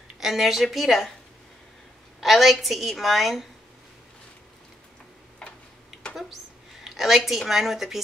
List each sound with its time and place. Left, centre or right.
0.2 s a woman's voice: centre
2.1 s a woman's voice: centre
5.4 s tick-tock: centre
6.8 s a woman's voice: centre